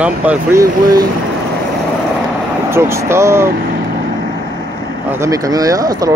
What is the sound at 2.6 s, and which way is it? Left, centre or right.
Speech, centre.